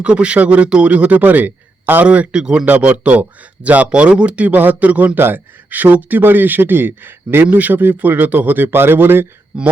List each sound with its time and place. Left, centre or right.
0.0 s speech: right
2.0 s speech: right
2.6 s speech: right
5.1 s a man's voice: right
9.5 s speech: right